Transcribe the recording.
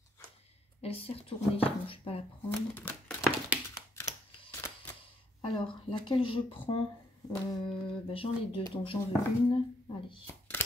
Elle s'est retournée, donc je ne vais pas la prendre. Alors, laquelle je prends? J'en ai deux, donc j'en veux une. Allez.